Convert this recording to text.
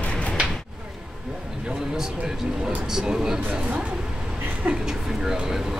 Yeah, and you don't want to miss a page and let slowly let down. Get your finger out of the way.